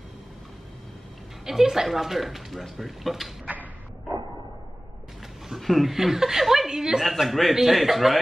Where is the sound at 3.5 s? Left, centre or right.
Right.